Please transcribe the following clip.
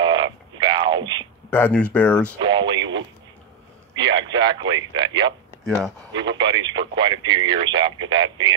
Valves. Bad News Bears. Wally. Yeah, exactly. That. Yep. Yeah. We were buddies for quite a few years after that. Me